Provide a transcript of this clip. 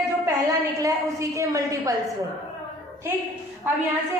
जो पहला निकला है उसी के मल्टीपल्स में, ठीक। अब यहाँ से।